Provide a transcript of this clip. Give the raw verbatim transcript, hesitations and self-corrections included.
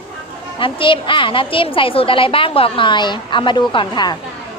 น้ำจิ้ม อ่ะ น้ำจิ้มใส่สูตรอะไรบ้างบอกหน่อย เอามาดูก่อนค่ะ